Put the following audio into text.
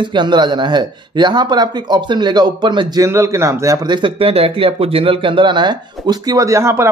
के अंदर आ जाना है। यहाँ पर आपको एक ऑप्शन मिलेगा ऊपर में जनरल के नाम से, यहाँ पर देख सकते हैं डायरेक्टली आपको जनरल के अंदर आना है। उसके बाद यहाँ पर।